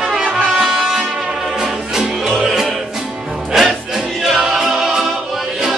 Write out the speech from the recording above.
Este día voy a